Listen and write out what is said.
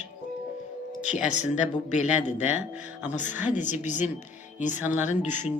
Ki əslində bu belədir də, amma sadəcə bizim insanların düşündüyü.